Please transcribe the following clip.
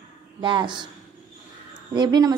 dash. இது எப்படி நம்ம